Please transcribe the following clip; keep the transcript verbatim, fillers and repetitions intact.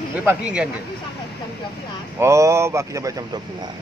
Ini pagi nggih nggih. Sampai jam dua belas. Oh, pagi sampai jam dua belas.